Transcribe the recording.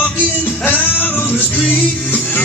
Walking out on the street.